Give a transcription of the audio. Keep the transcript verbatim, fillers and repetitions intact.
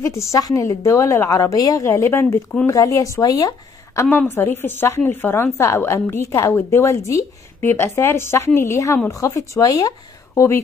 الشحن للدول العربية غالبا بتكون غالية شوية، اما مصاريف الشحن لفرنسا أو أمريكا أو الدول دي بيبقى سعر الشحن ليها منخفض شوية. وبيكون.